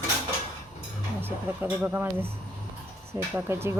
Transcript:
अशा प्रकारे बघा माझे स्वयंपाकाची.